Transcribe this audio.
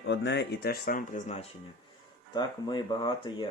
Одне і те ж саме призначення. Так ми багато є.